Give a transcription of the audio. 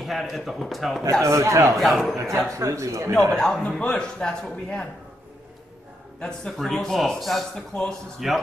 Had at the hotel. At the hotel, yeah, that's absolutely what we had. No, but out in the bush, that's what we had. That's the Pretty closest. close. That's the closest. Yep.